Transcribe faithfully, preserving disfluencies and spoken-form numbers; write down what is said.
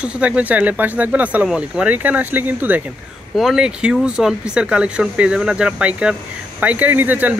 সুস্থ থাকবেন, চ্যানেলের পাশে থাকবেন। আসসালামু আলাইকুম। আর এখানে আসলে কিন্তু দেখেন অনেক হিউজ ওয়ান পিসের কালেকশন পেয়ে যাবেন। আর যারা পাইকার পাইকারি নিতে চান।